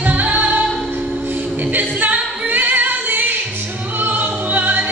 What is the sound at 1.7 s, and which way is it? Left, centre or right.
Singing, right.